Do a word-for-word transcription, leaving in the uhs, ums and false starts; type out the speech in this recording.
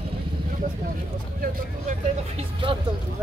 Bez kurzu, bez kurzu, to kurwa jak najlepiej sprzątam.